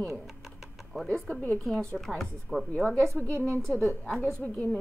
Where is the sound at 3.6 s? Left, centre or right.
Centre.